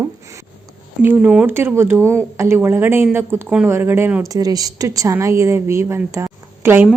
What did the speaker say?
ನೀವು ನೋಡ್ತಿರ್ಬೋದು, ಅಲ್ಲಿ ಒಳಗಡೆಯಿಂದ ಕುತ್ಕೊಂಡು ಹೊರಗಡೆ ನೋಡ್ತಿದ್ರೆ ಎಷ್ಟು ಚೆನ್ನಾಗಿದೆ ವ್ಯೂ ಅಂತ. ಕ್ಲೈಮೇಟ್.